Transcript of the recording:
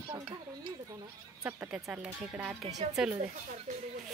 हो का? चपात्या चालल्यात इकडं आत्याशी, चलू दे.